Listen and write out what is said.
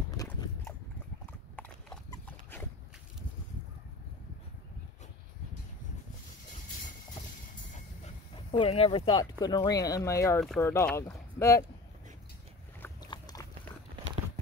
I would have never thought to put an arena in my yard for a dog, but.